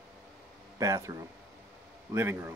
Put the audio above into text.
Bathroom, living room.